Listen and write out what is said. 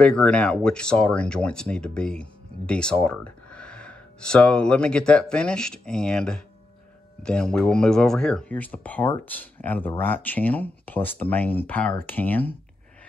Figuring out which soldering joints need to be desoldered. So let me get that finished and then we will move over here. Here's the parts out of the right channel plus the main power can.